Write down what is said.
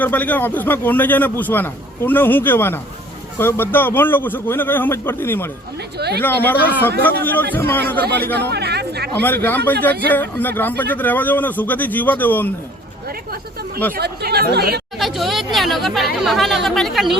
નગરપાલિકા ઓફિસમાં કોણને જઈને પૂછવાના, કોણને શું કહેવાના? કોઈ બધા અભણ લોકો છે, કોઈને કઈ સમજ પડતી નહીં મળે. એટલે અમારો તો સખત વિરોધ છે મહાનગરપાલિકાનો. અમારી ગ્રામ પંચાયત છે, અમને ગ્રામ પંચાયત રહેવા દેવો અને સુખેથી જીવવા દેવો અમને, બસ. કઈ જોયું જ નહીં. આ નગરપાલિકા, મહાનગરપાલિકા.